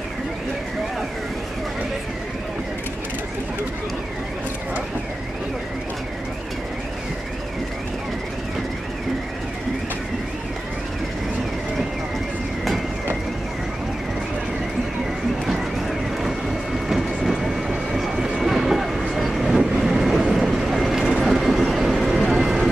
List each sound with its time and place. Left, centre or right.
15.4 s vehicle: centre
18.1 s train: centre
18.4 s vehicle: centre